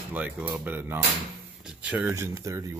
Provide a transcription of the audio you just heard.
Like a little bit of non-detergent 30.